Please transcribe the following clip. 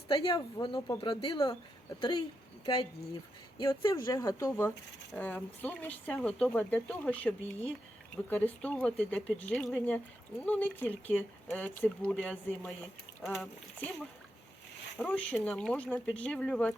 Стояв, воно побродило 3-5 днів. І оце вже готова суміш ця готова для того, щоб її використовувати для підживлення, ну, не тільки цибулі озимої. Цим розчином можна підживлювати.